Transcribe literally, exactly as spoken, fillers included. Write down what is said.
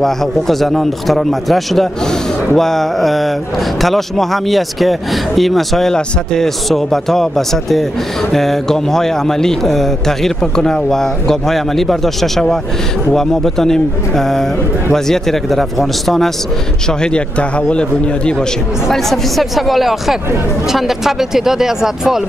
و حقوق زنان، دختران مطرح شده و تلاش ما هم این است که این مسائل از سطح صحبت ها به سطح گام های عملی تغییر بکنه و گام های عملی برداشته شود و ما بتانیم وضعیتی را که در افغانستان است شاهد یک تحول بنیادی باشیم. بله سفیر صاحب، سوال آخر. چند قبل تعداد از اطفال.